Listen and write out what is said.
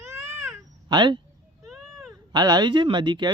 હાલ હાલ, આવી જાય મારી દીકરી.